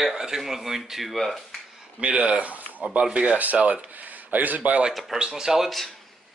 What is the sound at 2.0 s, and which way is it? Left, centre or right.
Speech, right.